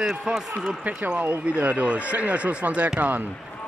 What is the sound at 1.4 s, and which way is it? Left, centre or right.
Speech, right.